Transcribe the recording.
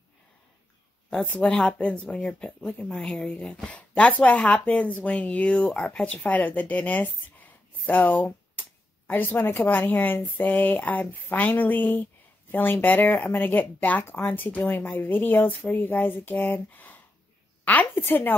That's what happens when you're, look at my hair, you guys. That's what happens when you are petrified of the dentist. So I just want to come on here and say I'm finally feeling better. I'm going to get back onto doing my videos for you guys again. I need to know.